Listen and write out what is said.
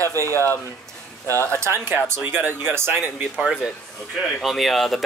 Have a time capsule. You gotta sign it and be a part of it. Okay. On the.